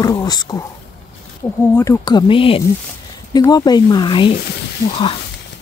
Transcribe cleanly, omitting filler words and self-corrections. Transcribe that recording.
โรสกู โอ้โห ดูเกือบไม่เห็น นึกว่าใบไม้ดูค่ะ